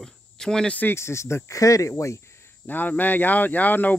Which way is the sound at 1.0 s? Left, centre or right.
Left.